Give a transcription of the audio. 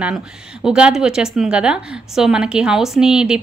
ఉగాది వచ్చేస్తుంది కదా, సో మనకి హౌస్ని డీప్